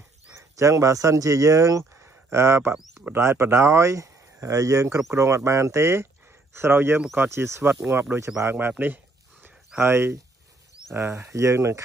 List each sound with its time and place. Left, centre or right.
0.4 s speech: right
7.6 s speech: centre
7.9 s speech: right
8.5 s a sound: right
9.8 s speech: right